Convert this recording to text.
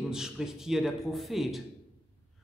Spricht hier der Prophet.